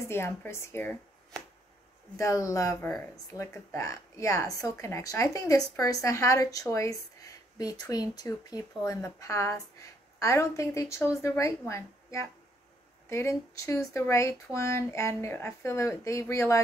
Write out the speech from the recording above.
The Empress here. The Lovers. Look at that. Yeah, soul connection. I think this person had a choice between two people in the past. I don't think they chose the right one. Yeah, they didn't choose the right one, and I feel like they realized.